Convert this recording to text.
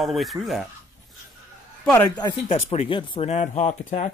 All the way through that. But I think that's pretty good for an ad hoc attack.